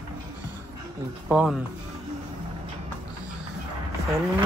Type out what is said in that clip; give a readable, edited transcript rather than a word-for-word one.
Λοιπόν, θέλουμε.